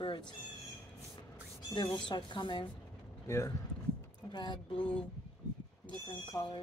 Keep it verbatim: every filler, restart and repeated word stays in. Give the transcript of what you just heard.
Birds. They will start coming. Yeah. Red, blue, different colors.